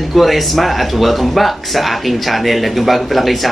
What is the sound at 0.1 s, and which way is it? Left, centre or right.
Speech, centre.